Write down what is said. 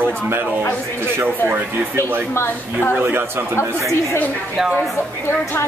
World's medal to show for it. Do you feel like you really got something missing? No. There were times.